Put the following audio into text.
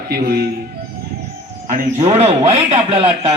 होईल. आणि जेवढं वाईट आपल्याला.